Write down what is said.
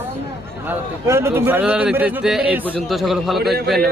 দেখতে দেখতে এই পর্যন্ত সকলে ভালো থাকবেন।